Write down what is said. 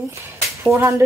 400।